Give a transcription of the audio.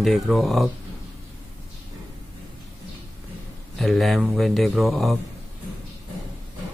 They grow up, a lamb when they grow up.